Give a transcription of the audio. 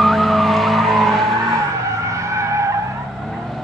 (no speech)